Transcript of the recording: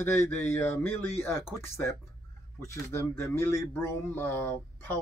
Today the Miele Quickstep, which is the Miele broom power.